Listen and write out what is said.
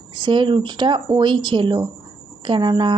সে রুটিটা ওই খেলো, কেননা।